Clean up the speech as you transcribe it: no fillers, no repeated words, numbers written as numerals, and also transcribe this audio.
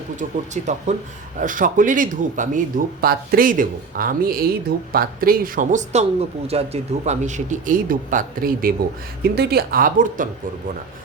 পুজো করছি তখন সকলেরই ধূপ আমি এই ধূপ পাত্রেই দেব। আমি এই ধূপ পাত্রেই সমস্ত অঙ্গ পূজার যে ধূপ আমি সেটি এই ধূপ পাত্রেই দেব, কিন্তু এটি আবর্তন করব না।